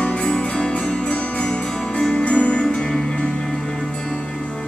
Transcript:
(no speech)